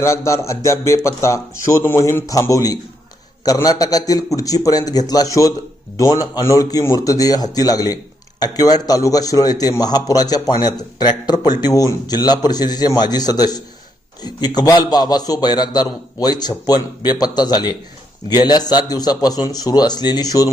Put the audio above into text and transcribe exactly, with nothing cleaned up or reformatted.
बैरागदार अद्याप बेपत्ता, शोध मोहीम थांबवली. कर्नाटकातील कुडचीपर्यंत घेतला शोध, दोन अनोळखी मृतदेह हाती लागले. अकिवाट, तालुका शिरोळ येथे महापुराच्या पाण्यात ट्रॅक्टर पलटी होऊन जिल्हा परिषदेचे माजी सदस्य इक्बाल बाबासो बैरागदार, वय छप्पन, बेपत्ता झाले. गेल्या सात दिवसापासून सुरू असलेली शोध.